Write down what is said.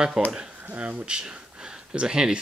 iPod, which is a handy